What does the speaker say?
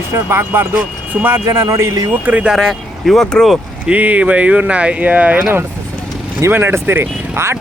Disturb ಆಗಬಾರ್ದು. ಸುಮಾರು ಜನ ನೋಡಿ ಇಲ್ಲಿ ಯುವಕರಿದ್ದಾರೆ. ಯುವಕರು ಇವ್ರನ್ನ ಏನು ನೀವೇ ನಡೆಸ್ತೀರಿ.